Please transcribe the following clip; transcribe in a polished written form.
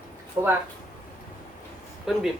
เพราะว่า เพิ่นบีบ